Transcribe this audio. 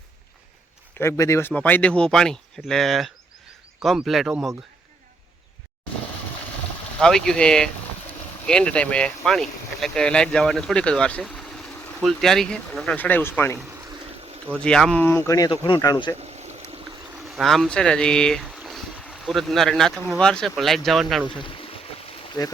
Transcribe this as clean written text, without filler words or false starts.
તો એક બે દિવસમાં પાઈ દેવું પાણી એટલે કમ્પ્લેટ મગ. આવી ગયું છે એન્ડ ટાઈમે પાણી, એટલે કે લાઇટ જવાને થોડીક જ વાર છે. ફૂલ તૈયારી છે અને અટાણે ચડાવ્યું છે પાણી. તો હજી આમ ગણીએ તો ઘણું ટાણું છે. આમ છે ને હજી સુરત નારાયણ નાથમાં વાર છે, પણ લાઇટ જવાનું ટાણું છે. તો એક.